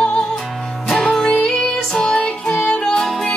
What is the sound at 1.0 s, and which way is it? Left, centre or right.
Music, centre.